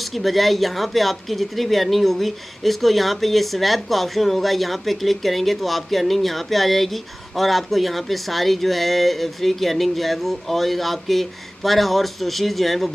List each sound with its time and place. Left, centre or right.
0.0 s speech: centre